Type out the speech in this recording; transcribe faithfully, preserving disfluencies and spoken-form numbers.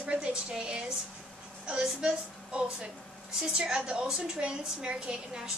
Birthday today is Elizabeth Olsen, sister of the Olsen twins, Mary-Kate and Ashley.